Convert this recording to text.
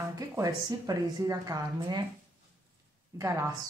Anche questi presi da Carmine Galasso.